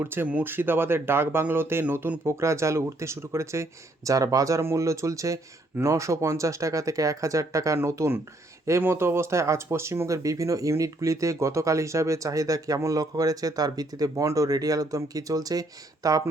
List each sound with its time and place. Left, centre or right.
0.0 s speech: right
10.2 s speech: right